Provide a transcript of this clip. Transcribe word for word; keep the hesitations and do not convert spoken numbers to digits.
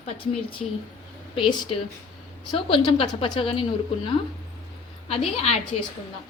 పచ్చిమిర్చి paste. So కొంచెం కచ్చపచ్చగానే నూరుకున్నా, అది యాడ్ చేసుకుందాం.